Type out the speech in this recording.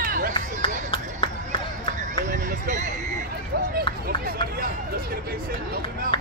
Aggressive runner. Hey, Landon, let's go. Help your buddy out. Let's get a base hit. Help him out.